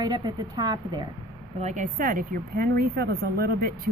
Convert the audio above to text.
Right up at the top there. But like I said, if your pen refill is a little bit too